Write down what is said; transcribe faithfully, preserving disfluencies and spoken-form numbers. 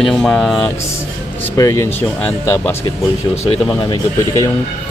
Yung ma-experience yung Anta basketball shoes. So ito mga amigo, pwede kayong